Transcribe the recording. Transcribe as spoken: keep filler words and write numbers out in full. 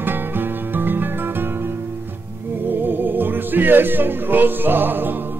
Murcia es un rosal.